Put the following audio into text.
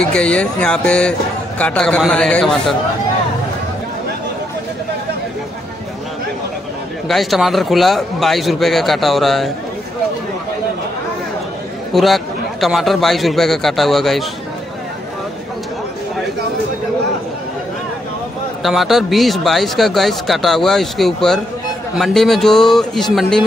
गई है। यहाँ पे काटा मांग रहे हैं टमाटर। गाइस टमाटर खुला 22 रुपए का काटा हो रहा है। पूरा टमाटर 22 रुपए का काटा हुआ गाइस। टमाटर 20-22 का गाइस काटा हुआ। इसके ऊपर मंडी में जो इस मंडी में।